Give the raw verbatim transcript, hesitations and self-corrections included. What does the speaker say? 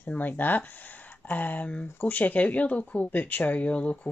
Like that. Um, go check out your local butcher, your local